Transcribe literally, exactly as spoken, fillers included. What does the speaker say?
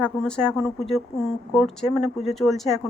ঠাকুরমশাই এখনও পুজো করছে, মানে পুজো চলছে এখন।